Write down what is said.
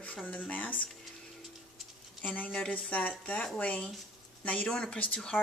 From the mask. And I noticed that that way, now you don't want to press too hard.